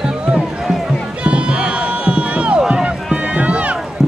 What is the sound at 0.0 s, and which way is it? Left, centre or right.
Music, centre.